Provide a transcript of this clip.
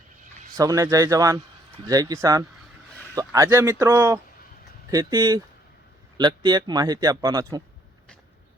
સૌને જય જવાન, જય કિસાન. તો આજે મિત્રો, ખેતી લગતી એક માહિતી આપવાનો છું.